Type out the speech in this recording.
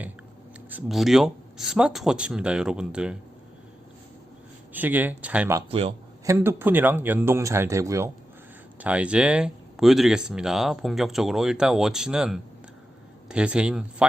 무려 스마트워치입니다, 여러분들. 시계 잘 맞고요. 핸드폰이랑 연동 잘 되고요. 자, 이제 보여드리겠습니다. 본격적으로 일단 워치는 대세인.